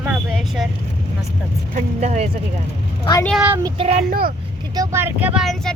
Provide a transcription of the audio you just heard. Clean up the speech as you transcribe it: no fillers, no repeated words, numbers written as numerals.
महाबळेश्वर. मस्तच थंड हवेचं ठिकाण आहे. आणि हा मित्रांनो, तिथं बारक्या बाळांसाठी.